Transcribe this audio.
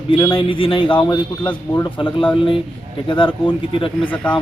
बिलं नाही, निधी नाही, गावामध्ये कुठलाच बोर्ड फलक लावले नाही, ठेकेदार कोण, किती रकमेचं काम.